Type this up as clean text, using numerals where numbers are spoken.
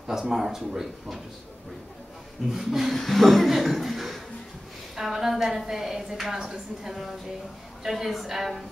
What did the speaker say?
That's marital rape, not just rape. Another benefit is advancements in technology. Judges